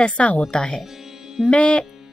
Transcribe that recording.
ऐसा होता है। मैं।